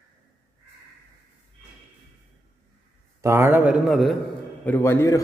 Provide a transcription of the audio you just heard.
താഴെ വരുന്നത് ഒരു വലിയൊരു